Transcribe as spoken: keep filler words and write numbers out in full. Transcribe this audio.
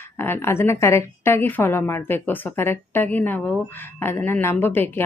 ಅದನ್ನು ಕರೆಕ್ಟಾಗಿ ಫಾಲೋ ಮಾಡಬೇಕು. ಸೊ ಕರೆಕ್ಟಾಗಿ ನಾವು ಅದನ್ನು ನಂಬಬೇಕು.